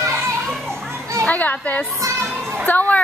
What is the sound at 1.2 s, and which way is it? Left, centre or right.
A child's voice, left.